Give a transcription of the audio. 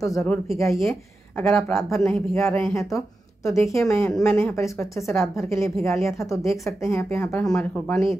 तो ज़रूर भिगाइए, अगर आप रात भर नहीं भिगा रहे हैं तो। देखिए मैंने यहाँ पर इसको अच्छे से रात भर के लिए भिगा लिया था। तो देख सकते हैं आप यहाँ पर हमारी खुबानी।